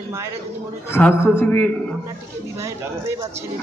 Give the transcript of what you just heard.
স্বাস্থ্য শিবির। কন্যাটিকে বিবাহের পূর্বে বা ছেলে।